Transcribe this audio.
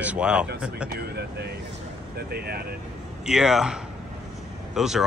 Wow. Like something new that they added. Yeah. Those are